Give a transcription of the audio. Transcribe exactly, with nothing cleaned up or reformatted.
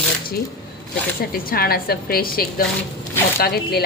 त्याच्यासाठी छान असं फ्रेश एकदम मका घेतलेला.